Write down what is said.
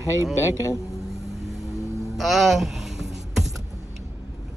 Hey, Becca. Oh.